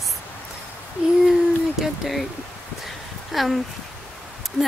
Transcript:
Yeah, I got dirt.